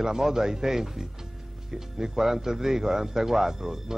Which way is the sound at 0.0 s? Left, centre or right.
Centre.